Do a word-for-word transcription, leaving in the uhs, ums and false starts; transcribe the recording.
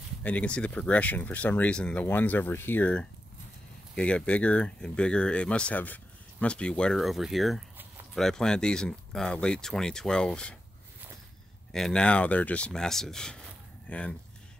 And you can see the progression. For some reason, the ones over here, they get bigger and bigger. It must have, must be wetter over here. But I planted these in uh, late twenty twelve, and now they're just massive. And